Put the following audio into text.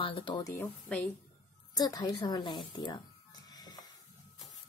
得多啲，因為即係睇上去靚啲啦。